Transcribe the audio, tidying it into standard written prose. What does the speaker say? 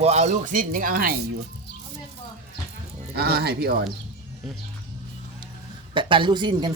บ่เอาลูกสิ้นยังเอาให้อยู่ เอาให้พี่อ่อน ปั่นลูกสิ้นกัน.